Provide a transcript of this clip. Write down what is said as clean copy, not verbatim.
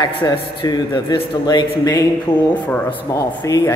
Access to the Vista Lakes main pool for a small fee.